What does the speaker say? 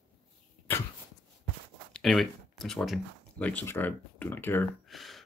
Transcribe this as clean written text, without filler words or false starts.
Anyway, thanks for watching. Like, subscribe, do not care.